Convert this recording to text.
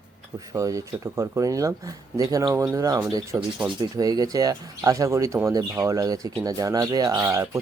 খুব সহজে ছোটো ঘর করে নিলাম। দেখে নাও বন্ধুরা, আমাদের ছবি কমপ্লিট হয়ে গেছে। আশা করি তোমাদের ভালো লাগেছে কিনা জানাবে। আর।